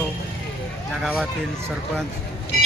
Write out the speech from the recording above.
या गावातील सरपंच.